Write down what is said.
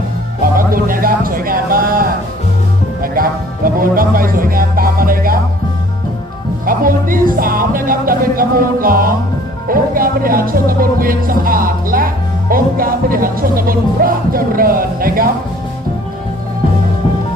ขอบพระคุณนะครับสวยงามมาก นะครับขบวนบั้งไฟสวยงามตามมาเลยครับ ขบวนที่3นะครับจะเป็นขบวนขององค์การบริหารส่วนตำบลเวียงสะอาด และองค์การบริหารส่วนตำบลราชเจริญนะครับ